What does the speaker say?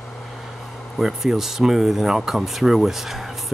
where it feels smooth, and I'll come through with